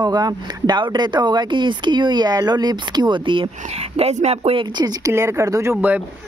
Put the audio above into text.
होगा, डाउट रहता होगा कि इसकी जो येलो लिप्स क्यों होती है। गाइस मैं आपको एक चीज़ क्लियर कर दूँ, जो।